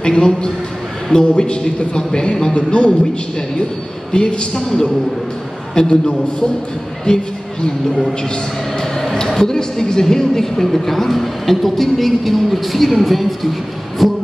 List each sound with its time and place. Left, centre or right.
0.0 s a man's voice: centre
9.1 s a woman's voice: centre